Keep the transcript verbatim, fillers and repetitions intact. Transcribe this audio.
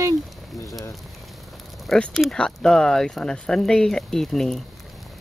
There's a Roasting hot dogs on a Sunday evening.